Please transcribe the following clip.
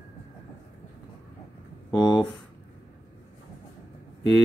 of A.